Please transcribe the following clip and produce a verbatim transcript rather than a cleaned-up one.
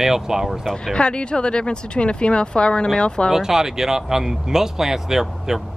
Male flowers out there. How do you tell the difference between a female flower and a male flower? We'll try to get on, on most plants, they're, they're